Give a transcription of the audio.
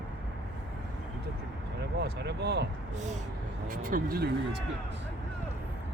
잘해봐, 잘해봐. 병진이 오늘 괜찮아.